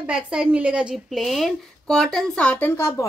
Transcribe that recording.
Back side मिलेगा जी plane, cotton satin का।